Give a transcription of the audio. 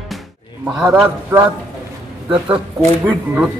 महाराष्ट्रात जसं कोविड मृत्यू.